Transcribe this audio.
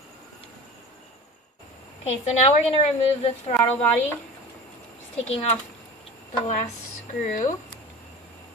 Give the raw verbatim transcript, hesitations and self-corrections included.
Okay, so now we're gonna remove the throttle body, just taking off the last screw.